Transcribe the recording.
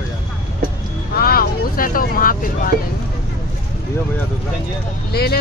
हाँ उसे तो वहाँ पिलवा देंगे। भैया दूसरा ले ले।